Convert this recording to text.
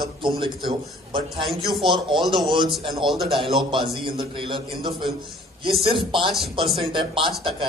तुम लिखते हो, but thank you for all the words and all the dialogue बाजी in the trailer, in the film. ये सिर्फ 5% है, 5 टका।